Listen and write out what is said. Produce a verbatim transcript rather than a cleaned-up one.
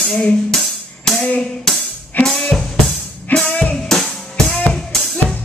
Hey, hey, hey, hey, hey. Let's